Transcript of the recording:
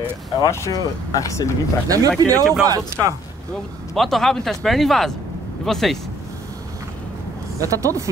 Eu acho... Ah, se ele vir pra cá, ele vai querer quebrar os outros carros. Eu boto o rabo entre as pernas e vazo. E vocês? Já tá todo fudido.